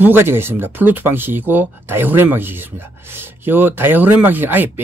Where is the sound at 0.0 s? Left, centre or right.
Centre.